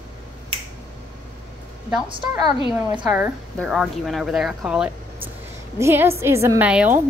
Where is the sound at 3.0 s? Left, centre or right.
Centre.